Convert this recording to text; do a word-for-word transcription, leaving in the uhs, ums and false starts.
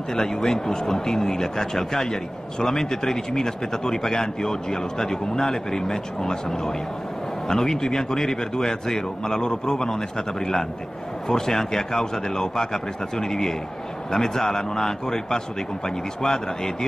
La Juventus continui la caccia al Cagliari, solamente tredicimila spettatori paganti oggi allo stadio comunale per il match con la Sampdoria. Hanno vinto i bianconeri per due a zero, ma la loro prova non è stata brillante, forse anche a causa della opaca prestazione di Vieri. La mezzala non ha ancora il passo dei compagni di squadra e